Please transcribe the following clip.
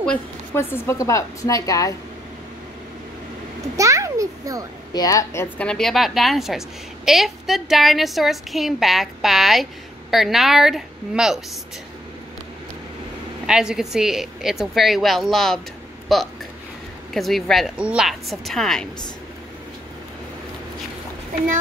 What's this book about tonight, Guy? The dinosaurs. Yeah, it's going to be about dinosaurs. If the Dinosaurs Came Back by Bernard Most. As you can see, it's a very well-loved book because we've read it lots of times. But